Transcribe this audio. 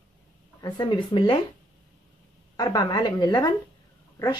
هنسمي بسم الله. 4 معالق من اللبن، رشه.